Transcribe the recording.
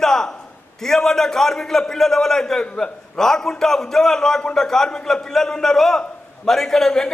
తీయబడ్డ కార్మికుల పిల్లలు ఎవరైతే రాకుండా ఉద్యోగాలు రాకుండా కార్మికుల పిల్లలు ఉన్నారో మరి ఇక్కడ.